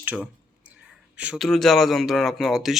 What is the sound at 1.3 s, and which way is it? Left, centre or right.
Speech, centre.